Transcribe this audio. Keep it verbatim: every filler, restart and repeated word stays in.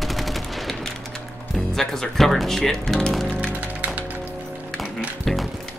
Is that because they're covered in shit? Mm-hmm.